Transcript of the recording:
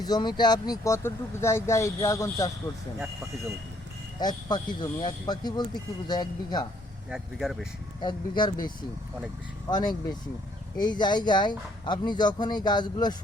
জমিটা আপনি কতটুকু জায়গায় ড্রাগন চাষ করছেন? এক পাখি জমি। এক পাখি জমি। এক পাখি বলতে কি বোঝায়? এক বিঘা? এক বিঘার বেশি। এক বিঘার বেশি। অনেক বেশি। অনেক বেশি। এই জায়গায় আপনি যখন এই গাছগুলো